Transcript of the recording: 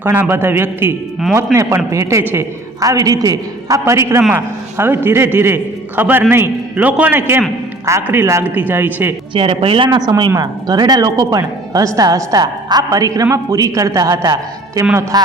ઘણા બધા વ્યક્તિ મોતને પણ ભેટે છે. આવી રીતે આ પરિક્રમા હવે ધીરે ધીરે ખબર નહીં લોકોને કેમ આકરી લાગતી જાય છે. જ્યારે પહેલાંના સમયમાં ઘરડા લોકો પણ હસતા હસતા આ પરિક્રમા પૂરી કરતા હતા. તેમનો થાક.